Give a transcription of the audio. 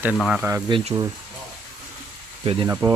Mga ka-adventure, pwede na po.